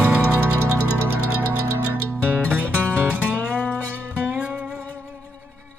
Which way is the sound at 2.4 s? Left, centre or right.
Left.